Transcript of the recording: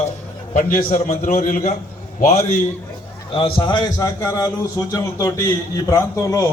పనిచేశారు మంత్రివర్యులుగా. వారి సహాయ సహకారాలు, సూచనలతోటి ఈ ప్రాంతంలో.